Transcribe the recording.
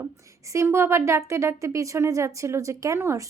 সিম্বু আবার ডাকতে ডাকতে পিছনে যাচ্ছিল যে কেন আসছো।